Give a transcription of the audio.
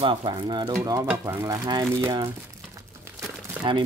Vào khoảng đâu đó vào khoảng là 20.